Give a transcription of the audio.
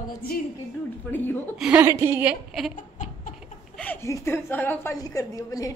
चीर के टूट पड़ी हो। ठीक है, एक तो सारा खाली कर दियो प्लेट।